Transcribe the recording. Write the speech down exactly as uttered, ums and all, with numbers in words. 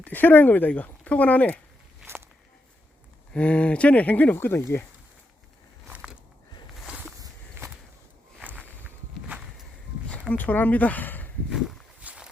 새로 한 겁니다, 이거. 표가 나네. 에, 전에 행편이 없거든, 이게. 참 초라합니다.